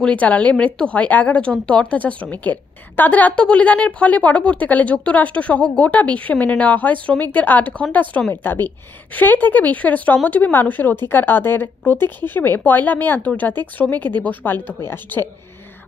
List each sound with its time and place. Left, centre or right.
0.0 s a woman's voice: centre